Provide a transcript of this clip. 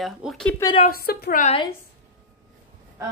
We'll keep it a surprise.